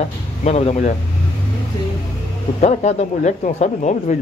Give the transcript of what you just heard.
Como é o nome da mulher? Não sei. Tu tá na casa da mulher que tu não sabe o nome, tu veio de